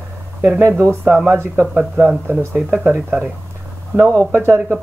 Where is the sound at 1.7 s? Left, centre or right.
Centre.